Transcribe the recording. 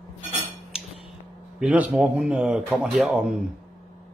Vilmas mor, hun kommer her om.